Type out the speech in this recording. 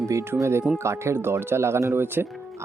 বেডরুমে দেখুন কাঠের দরজা লাগানো রয়েছে।